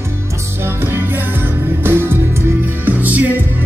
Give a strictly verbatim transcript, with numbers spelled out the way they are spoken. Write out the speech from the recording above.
Nasza brygady.